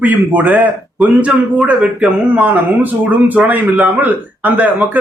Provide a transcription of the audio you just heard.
கூட கொஞ்சம் கூட வெட்கமும் மானமும் சூடும் சுரணையும் இல்லாமல் அந்த மக்கள்.